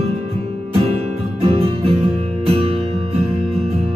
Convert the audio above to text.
(no speech)